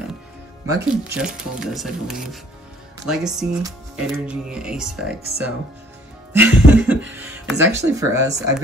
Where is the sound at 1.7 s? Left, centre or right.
Centre.